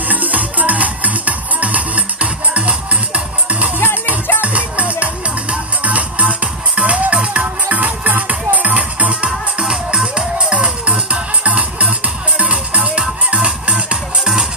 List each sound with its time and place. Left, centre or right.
0.1 s music: right
9.7 s music: centre